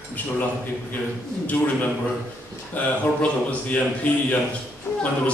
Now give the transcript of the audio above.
I'm sure a lot of people here do remember her. Her brother was the MP, and when there was